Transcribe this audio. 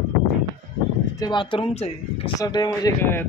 ते बाथरूमच आहे. कशासाठी म्हणजे काय?